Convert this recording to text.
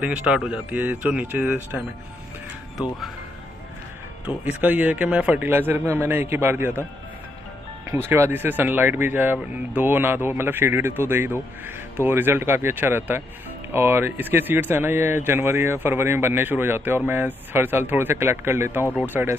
Start हो जाती है जो नीचे इस टाइम है। तो इसका ये है कि मैं फर्टिलाइज़र में मैंने एक ही बार दिया था, उसके बाद इसे सनलाइट भी जाए दो ना दो, मतलब शेडेड तो दे ही दो, तो रिज़ल्ट काफ़ी अच्छा रहता है। और इसके सीड्स हैं ना, ये जनवरी या फरवरी में बनने शुरू हो जाते हैं और मैं हर साल थोड़े से कलेक्ट कर लेता हूँ रोड साइड।